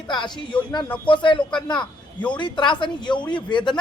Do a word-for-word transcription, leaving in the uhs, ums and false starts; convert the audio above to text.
तर अशी योजना नकोच आहे लोकांना. एवढी त्रास आणि एवढी वेदना.